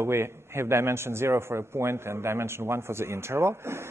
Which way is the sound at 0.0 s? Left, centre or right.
Right.